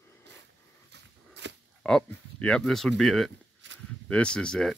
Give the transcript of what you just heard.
Oh, yep, this would be it. This is it.